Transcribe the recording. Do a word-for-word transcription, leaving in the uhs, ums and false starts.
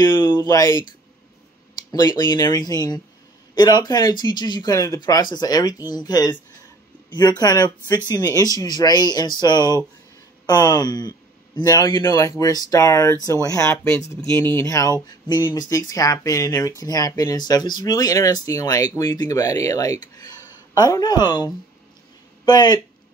Like lately and everything. It all kind of teaches you kind of the process of everything, because you're kind of fixing the issues, right? And so um now you know like where it starts and what happens at the beginning and how many mistakes happen and it can happen and stuff. It's really interesting, like when you think about it. Like, I don't know. But